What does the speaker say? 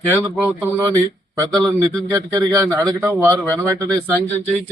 కేంద్ర ప్రభుత్వంలోని పెద్దలు నితిన్ గడ్కరీ గారిని అడగటం, వారు వెంటనే శాంక్షన్ చేయించి.